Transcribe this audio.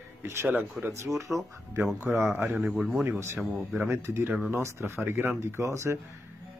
Il cielo è ancora azzurro, abbiamo ancora aria nei polmoni, possiamo veramente dire la nostra, fare grandi cose.